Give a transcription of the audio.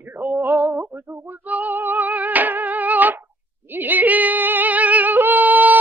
일로.